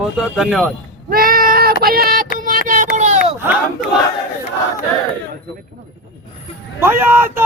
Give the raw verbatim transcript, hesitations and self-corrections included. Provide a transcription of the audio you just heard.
बहुत बहुत धन्यवाद. भैया, तुम आगे बढ़ो. भैया.